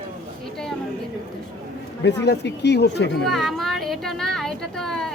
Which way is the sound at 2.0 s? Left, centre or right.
Left.